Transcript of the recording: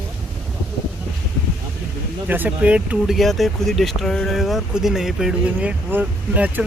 जैसे पेड़ टूट गया तो ये खुद ही डिस्ट्रॉयड होएगा और खुद ही नए पेड़ उगेंगे, वो नेचुरल।